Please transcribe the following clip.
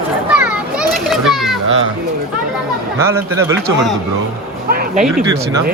அப்படிங்களா? மேலே தெரியல, வெளிச்சம் வருது ப்ரோ. லைட் இருட்டிடுச்சுன்னா?